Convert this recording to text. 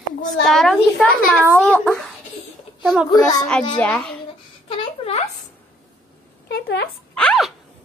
Sekarang kita mau peras aja. Can I press? Can I press? Ah!